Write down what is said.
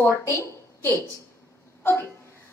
14 kg. Okay.